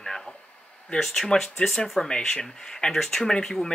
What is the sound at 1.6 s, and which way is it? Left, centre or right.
Speech, centre.